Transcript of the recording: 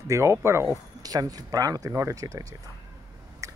Di opera o soprano, tenore, eccetera, eccetera.